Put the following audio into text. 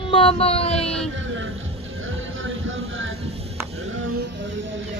Mama.